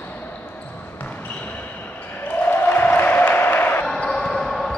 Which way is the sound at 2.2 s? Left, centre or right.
Left.